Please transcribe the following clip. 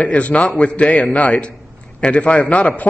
Is not with day and night, and if I have not appointed